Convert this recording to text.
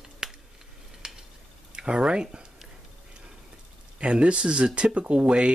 All right, and this is a typical way